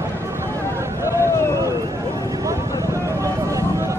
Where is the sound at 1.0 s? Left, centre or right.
Left.